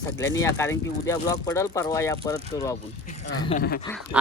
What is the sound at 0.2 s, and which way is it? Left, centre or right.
Speech, centre.